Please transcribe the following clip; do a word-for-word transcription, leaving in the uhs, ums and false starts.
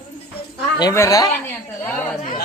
ఏం పేర్రా?